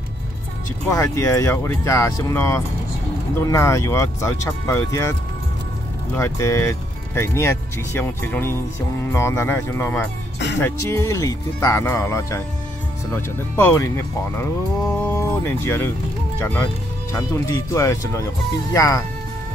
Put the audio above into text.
Chỉ có hai tia giờ ô đi cha xong nó luôn naอยู่เจ้าชับเลยที่ lu hai tia thầy nia chỉ xong chỉ trong đi xong nó là nè xong nó mà tại chỉ lì cái tà nó là chạy xong nó cho nó bao đi nè bỏ nó nên chia được cho nó chán tuần đi tôi xong nó có cái ya.